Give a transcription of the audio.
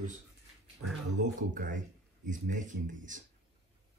A local guy is making these.